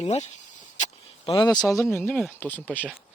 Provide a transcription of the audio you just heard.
Bana da saldırmıyorsun değil mi Tosun Paşa?